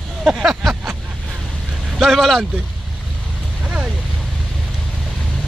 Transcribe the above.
Dale para adelante.